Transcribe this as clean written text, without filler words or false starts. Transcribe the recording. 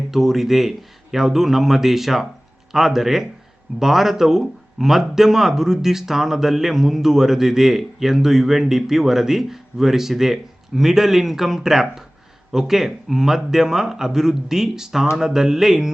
ತೋರಿದೆ. ಯಾವುದು? ನಮ್ಮ ದೇಶ. ಆದರೆ ಭಾರತವು ಮಧ್ಯಮ ಅಭಿವೃದ್ಧಿ ಸ್ಥಾನದಲ್ಲೇ ಮುಂದುವರೆದಿದೆ ಎಂದು UNDP ವರದಿ ವಿವರಿಸಿದೆ. Middle income trap, okay, ಮಧ್ಯಮ ಅಭಿವೃದ್ಧಿ ಸ್ಥಾನದಲ್ಲೇ ಇನ್ನೂ.